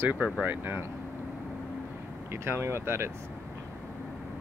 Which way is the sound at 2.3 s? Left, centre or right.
Right.